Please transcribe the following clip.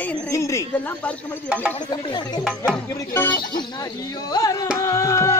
இன்று இதெல்லாம் பார்க்கும் பொழுது எப்படி? நதியோரம்.